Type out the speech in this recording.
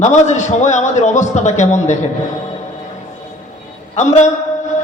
নামাজের সময় আমাদের অবস্থাটা কেমন দেখেন। আমরা।